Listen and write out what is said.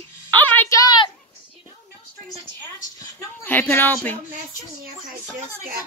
Oh my God! You know, no strings attached. No Hey, Penelope. Don't mess me up. I just got.